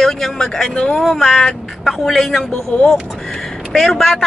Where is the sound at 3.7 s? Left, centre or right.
Centre.